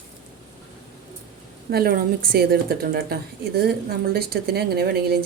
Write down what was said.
നല്ലോണം മിക്സ് ചെയ്തെടുത്തിട്ടുണ്ട് കേട്ടോ. ഇത് നമ്മളുടെ ഇഷ്ടത്തിന് എങ്ങനെ വേണമെങ്കിലും.